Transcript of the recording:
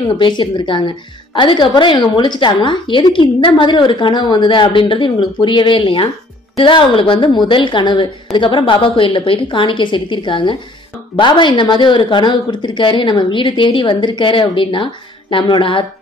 இவங்க பேசியிருந்திருக்காங்க. அதுக்கப்புறம் இவங்க முழிச்சிட்டாங்களா, எதுக்கு இந்த மாதிரி ஒரு கனவு வந்தது அப்படின்றது இவங்களுக்கு புரியவே இல்லையா. இதுதான் அவங்களுக்கு வந்து முதல் கனவு. அதுக்கப்புறம் பாபா கோயில்ல போயிட்டு காணிக்கை செலுத்திருக்காங்க. பாபா இந்த மாதிரி ஒரு கனவு கொடுத்திருக்காரு, நம்ம வீடு தேடி வந்திருக்காரு அப்படின்னா நம்மளோட